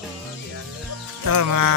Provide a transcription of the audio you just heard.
Ito mga